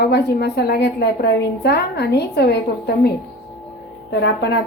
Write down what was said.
पावभाजी मसाला घेतलाय प्रवीणचा आणि चवीपुरतं मीठ. तर आपण आता